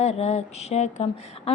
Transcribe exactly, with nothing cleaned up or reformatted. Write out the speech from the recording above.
రక్షకం.